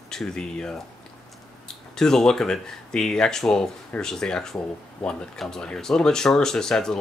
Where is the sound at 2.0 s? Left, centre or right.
Centre.